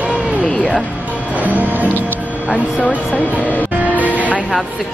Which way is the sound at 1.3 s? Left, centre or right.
Right.